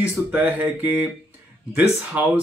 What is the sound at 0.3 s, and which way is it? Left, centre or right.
Speech, centre.